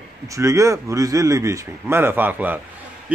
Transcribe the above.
Uchligi 155 ming. Mana farqlar.